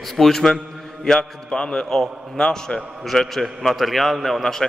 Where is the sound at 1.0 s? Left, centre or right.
Centre.